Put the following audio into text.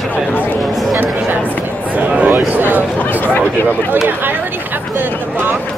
And the baskets. I like it. I'll give Oh yeah, I already have the box.